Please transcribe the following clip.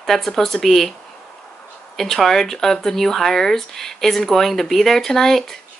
That's supposed to be in charge of the new hires isn't going to be there tonight.